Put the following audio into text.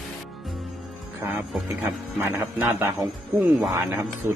ครับผมครับมานะครับหน้าตาของกุ้งหวานนะครับสูตร